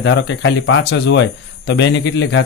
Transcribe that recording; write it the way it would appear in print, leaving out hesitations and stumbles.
ધારો કે ખાલી 5 જ હોય તો 2ની કેટલી ઘાત?